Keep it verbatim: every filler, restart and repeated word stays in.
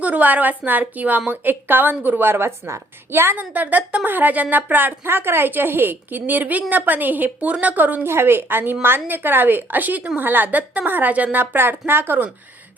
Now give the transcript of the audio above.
गुरुवार वाचणार किंवा मग एक्कावन्न गुरुवार वाचणार. यानंतर दत्त महाराजांना प्रार्थना करायची आहे की निर्विघ्नपणे हे पूर्ण करून घ्यावे आणि मान्य करावे, अशी तुम्हाला दत्त महाराजांना प्रार्थना करून.